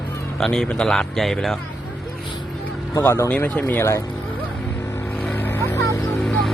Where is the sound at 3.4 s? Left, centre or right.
Left.